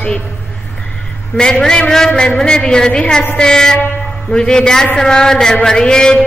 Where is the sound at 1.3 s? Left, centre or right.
Centre.